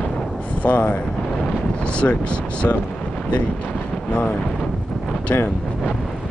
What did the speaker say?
5, 6, 7, 8, 9, 10.